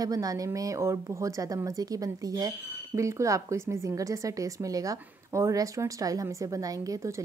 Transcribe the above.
बनाने में और बहुत ज़्यादा मज़े की बनती है। बिल्कुल आपको इसमें जिंगर जैसा टेस्ट मिलेगा और रेस्टोरेंट स्टाइल हम इसे बनाएंगे। तो चलिए।